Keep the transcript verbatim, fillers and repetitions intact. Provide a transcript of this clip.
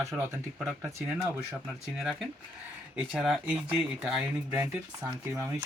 আসলে অথেন্টিক প্রোডাক্টটা চিনে না, অবশ্যই আপনারা চিনে রাখেন। এছাড়া এই যে এটা আয়োনিক ব্র্যান্ডের সানক্রিম, আমি।